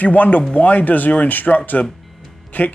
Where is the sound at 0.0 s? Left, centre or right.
Left.